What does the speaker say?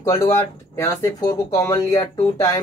Equal to what, यहाँ से 4 को कॉमन लिया, 2 टाइम।